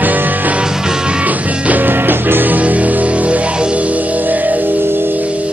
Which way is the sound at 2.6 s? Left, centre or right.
Right.